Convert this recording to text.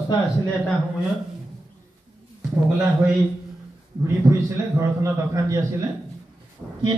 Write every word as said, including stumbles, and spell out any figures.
আছিলে এটা সময়ত পগলা হৈ ঘূৰি ফুৰিছিলে, ঘৰখনত অশান্তি আছিলে। কিন্তু।